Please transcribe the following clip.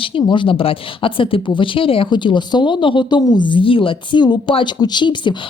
Можна брати. А це типу вечеря, я хотіла солоного, тому з'їла цілу пачку чіпсів.